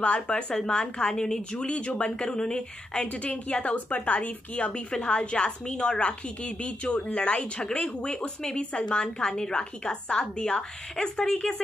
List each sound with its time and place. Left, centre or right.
0.0 s a woman's voice: left
3.1 s a woman's voice: left
4.9 s a woman's voice: left